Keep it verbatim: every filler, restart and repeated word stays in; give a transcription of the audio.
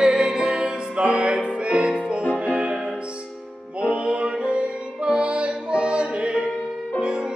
Great is thy faithfulness. Morning by morning, new